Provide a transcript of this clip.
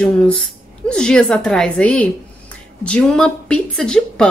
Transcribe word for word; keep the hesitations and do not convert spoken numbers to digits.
Uns, uns dias atrás aí, de uma pizza de pão.